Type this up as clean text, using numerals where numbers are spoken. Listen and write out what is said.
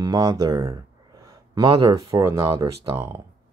Mother, mother for another star.